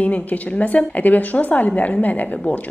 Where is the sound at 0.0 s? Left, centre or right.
Left.